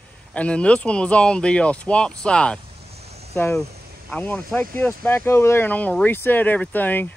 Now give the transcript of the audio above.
And then this one was on the swamp side. So I'm gonna take this back over there and I'm gonna reset everything.